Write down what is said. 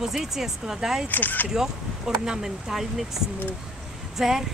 Композиція складається з трьох орнаментальних смуг. Верх.